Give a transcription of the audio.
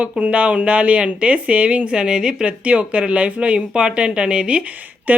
కుండా ఉండాలి అంటే సేవింగ్స్ అనేది ప్రతి ఒక్కరి లైఫ్లో ఇంపార్టెంట్ అనేది.